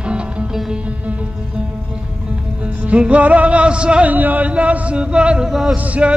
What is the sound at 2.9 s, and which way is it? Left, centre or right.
Music, right.